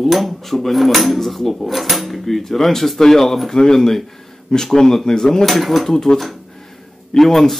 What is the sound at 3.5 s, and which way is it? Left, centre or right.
Speech, centre.